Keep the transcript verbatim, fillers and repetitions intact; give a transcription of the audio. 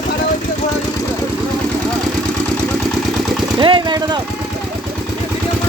এই ব্যাগটা দাও।